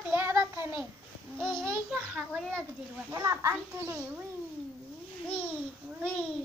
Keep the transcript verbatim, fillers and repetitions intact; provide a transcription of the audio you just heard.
لعبة كمان. إيه هي؟ هقول لك دلوقتي. نلعب انتلي وي. وي وي.